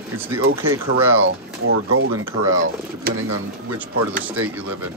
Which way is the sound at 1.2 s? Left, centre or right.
Right.